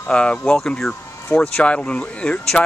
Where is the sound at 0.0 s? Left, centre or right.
Centre.